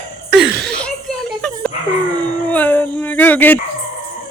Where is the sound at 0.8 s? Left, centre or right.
Centre.